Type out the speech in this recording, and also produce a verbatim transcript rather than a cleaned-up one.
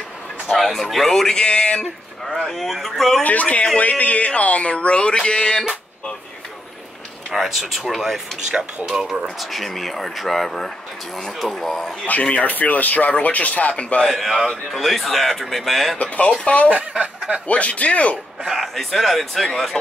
On the road again. All right. On the road. Just can't wait to get on the road again. Love you. All right, so tour life, we just got pulled over. It's Jimmy, our driver, dealing with the law. Jimmy, our fearless driver, what just happened, bud? Hey, uh, the police is after me, man. The popo? What'd you do? He said I didn't signal. That's